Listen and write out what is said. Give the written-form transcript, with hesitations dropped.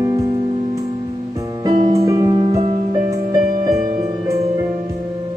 (no speech)